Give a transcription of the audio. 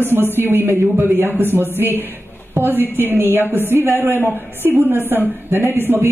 Smo svi u ime ljubavi, jako smo svi pozitivni, ako svi verujemo, sigurna sam da ne bismo bili.